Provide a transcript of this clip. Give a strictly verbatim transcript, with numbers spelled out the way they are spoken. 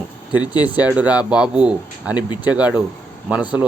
తెరిచేశాడురా బాబూ అని బిచ్చగాడు మనసులో.